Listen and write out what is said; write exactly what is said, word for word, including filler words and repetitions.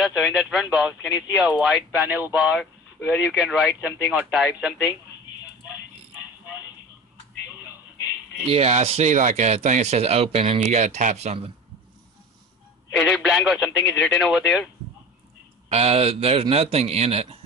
Yes, sir, in that front box, can you see a white panel bar where you can write something or type something? Yeah, I see like a thing that says open and you gotta type something. Is it blank or something is written over there? Uh, there's nothing in it.